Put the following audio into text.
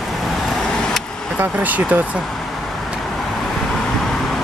А как рассчитываться?